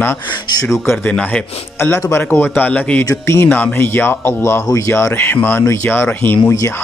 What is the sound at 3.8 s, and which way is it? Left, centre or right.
A man's voice, left.